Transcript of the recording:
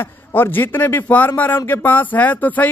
और जितने भी फार्मर हैं उनके पास है तो सही।